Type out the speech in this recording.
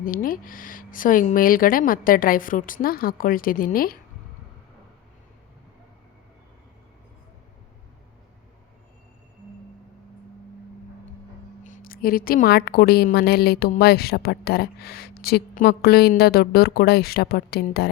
So ಈಗ ಮೇಲ್ಗಡೆ ಮತ್ತೆ ಡ್ರೈ ಫ್ರೂಟ್ಸ್ನ ಹಾಕ್ಕೊಳ್ತಿದ್ದೀನಿ. ಈ ರೀತಿ ಮಾಡಿಕೊಡಿ, ಮನೆಯಲ್ಲಿ ತುಂಬ ಇಷ್ಟಪಡ್ತಾರೆ. ಚಿಕ್ಕ ಮಕ್ಕಳಿಂದ ದೊಡ್ಡೋರು ಕೂಡ ಇಷ್ಟಪಟ್ಟು ತಿಂತಾರೆ.